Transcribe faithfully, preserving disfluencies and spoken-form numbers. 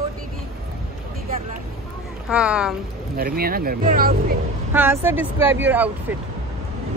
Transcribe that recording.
हाँ। गर्मी है ना, गर्मी। हाँ sir, describe your outfit.